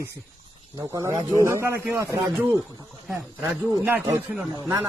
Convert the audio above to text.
রাজু। নৌকালা কেউ আছে? রাজু। হ্যাঁ। রাজু। না, কেউ ছিল না। না, না।